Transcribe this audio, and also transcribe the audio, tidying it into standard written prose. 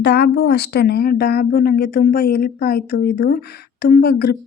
ಡಾಬು ಅಷ್ಟೇ, ಡಾಬು ನನಗೆ ತುಂಬ ಎಲ್ಪ್ ಆಯಿತು. ಇದು ತುಂಬ ಗ್ರಿಪ್.